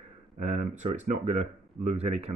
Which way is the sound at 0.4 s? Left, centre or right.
Right.